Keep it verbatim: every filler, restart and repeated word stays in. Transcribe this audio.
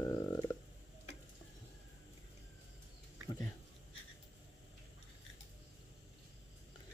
Oke.